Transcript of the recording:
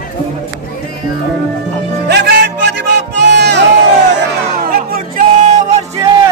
गणपती बाप्पा पुढच्या वर्षी.